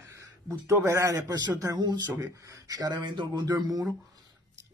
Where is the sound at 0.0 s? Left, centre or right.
Right.